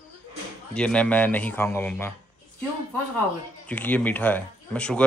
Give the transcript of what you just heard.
ये नहीं, मैं नहीं खाऊंगा मम्मा। क्यों, कौन सा खाओगे? क्योंकि ये मीठा है, मैं शुगर।